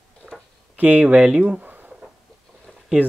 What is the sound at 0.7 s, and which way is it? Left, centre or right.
Speech, right.